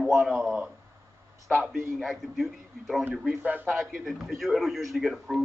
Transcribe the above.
Want to stop being active duty, you throw in your refran packet, and it'll usually get approved.